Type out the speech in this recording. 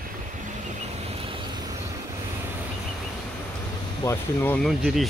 Bom, acho que não dirige.